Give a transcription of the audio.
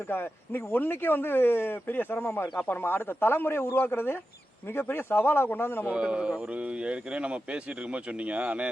இருக்காங்க. இன்னைக்கு ஒன்றுக்கே வந்து பெரிய சிரமமாக இருக்குது. அப்போ நம்ம அடுத்த தலைமுறையை உருவாக்குறது மிகப்பெரிய சவாலாக கொண்டாந்து நம்ம விட்டுட்டு இருக்கோம். ஒரு ஏற்கனவே நம்ம பேசிட்டு இருக்கும்போது சொன்னீங்க, அண்ணே.